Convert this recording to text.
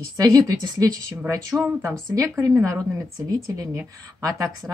Советуйтесь с лечащим врачом, там, с лекарями, народными целителями, а так сразу.